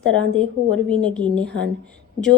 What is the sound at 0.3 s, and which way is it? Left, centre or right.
Speech, centre.